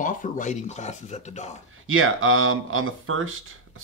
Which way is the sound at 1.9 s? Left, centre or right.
Right.